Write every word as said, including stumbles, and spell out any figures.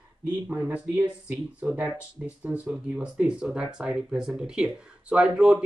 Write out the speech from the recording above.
D minus D S C, so that distance will give us this. So that's I represented here. So I draw.